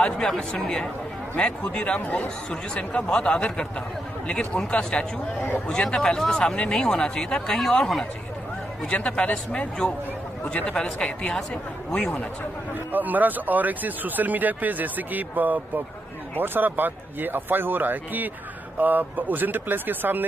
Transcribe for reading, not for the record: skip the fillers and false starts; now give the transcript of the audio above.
आज भी आपने सुन लिया है, मैं खुदीराम बोस, सूर्य सेन का बहुत आदर करता हूँ, लेकिन उनका स्टैचू उज्जयंता पैलेस के सामने नहीं होना चाहिए था, कहीं और होना चाहिए था। उज्जयंता पैलेस में जो उज्जयंता पैलेस का इतिहास है वही होना चाहिए। महाराज, और एक चीज सोशल मीडिया पे जैसे कि बहुत सारा बात ये अफवाह हो रहा है कि उज्जयंता पैलेस के सामने।